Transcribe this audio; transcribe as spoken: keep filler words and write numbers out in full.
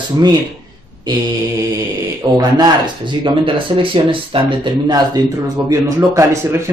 Asumir eh, o ganar específicamente las elecciones están determinadas dentro de los gobiernos locales y regionales.